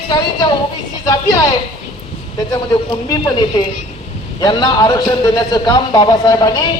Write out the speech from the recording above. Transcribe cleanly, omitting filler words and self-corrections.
40 ज्या ओबीसी जाती आहे त्याच्यामध्ये कुणबी पण येते. यांना आरक्षण देण्याचं काम बाबासाहेबांनी.